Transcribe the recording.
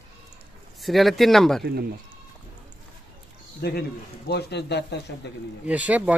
সিরিয়ালের 3 নাম্বার। 3 নম্বর। দেখে নিবে, বয়সটা দাঁতটা সব দেখে নিবে। এসে।